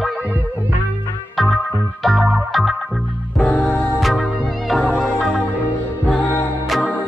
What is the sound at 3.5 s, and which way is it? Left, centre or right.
Music, centre.